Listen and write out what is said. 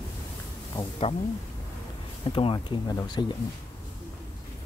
Cầu cống, nói chung là chuyên về đồ xây dựng.